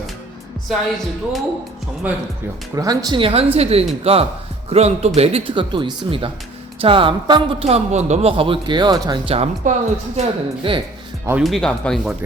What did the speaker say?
사이즈도 정말 좋고요. 그리고 한 층에 한 세대니까 그런 또 메리트가 또 있습니다. 자, 안방부터 한번 넘어가 볼게요. 자, 이제 안방을 찾아야 되는데, 아, 여기가 안방인 것 같아요.